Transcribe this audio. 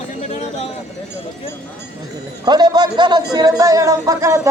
కుడి పక్కన చిరుత, ఎడం పక్కన.